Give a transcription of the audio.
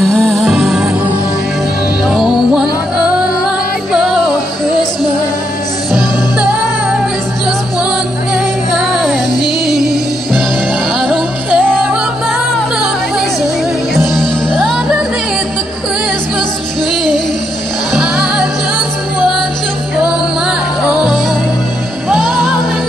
I don't want a lot for Christmas. There is just one thing I need. I don't care about the presents underneath the Christmas tree. I just want you for my own, more than